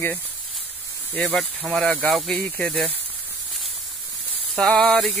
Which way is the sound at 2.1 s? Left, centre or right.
Centre.